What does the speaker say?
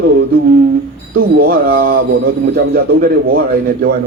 ဟိုသူ့ဝေါဟာရပေါ့နော်သူမကြာမကြာသုံးတတ်တဲ့ဝေါဟာရတွေနဲ့ပြောရရင်။